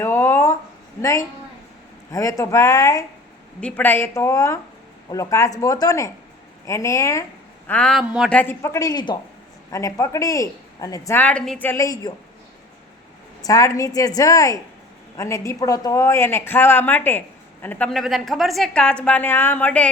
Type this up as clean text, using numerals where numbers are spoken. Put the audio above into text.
નહીં. હવે તો ભાઈ દીપડાએ તો ઓલો કાચબો હતો ને એને આમ મોઢાથી પકડી લીધો અને પકડી અને ઝાડ નીચે લઈ ગયો. ઝાડ નીચે જઈ અને દીપડો તો એને ખાવા માટે, અને તમને બધાને ખબર છે કાચબાને આમ અડે.